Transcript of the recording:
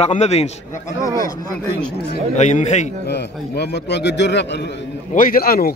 الرقم ما بينش. الرقم ما بينش. هاي محي. ما طوا قد الرقم. ويد الانوك.